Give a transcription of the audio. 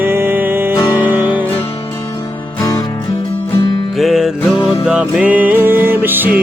ကဲလို့သာမင်းမရှိ။